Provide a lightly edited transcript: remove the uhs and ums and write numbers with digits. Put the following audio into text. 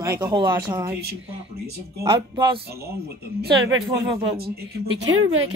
Like a whole lot of times. I pause. Sorry, but the camera.